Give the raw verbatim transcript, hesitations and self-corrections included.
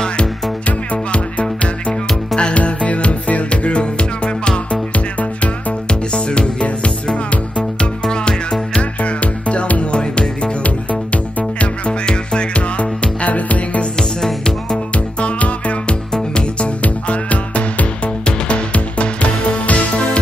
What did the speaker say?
Tell me about you, baby cool. I love you and feel the groove. Tell me about you say the truth. It's true, yes, it's true. Look for all your dangerous. Don't worry, baby, cool. Everything is singing up. Everything is the same. Oh, I love you. Me too. I love you.